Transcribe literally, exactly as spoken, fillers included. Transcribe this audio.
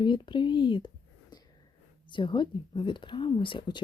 Привіт-привіт! Сьогодні ми відправимося у